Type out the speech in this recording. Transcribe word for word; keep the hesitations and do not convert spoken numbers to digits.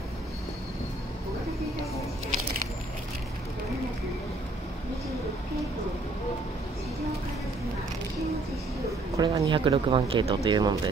これがにひゃくろくばん系統というものです。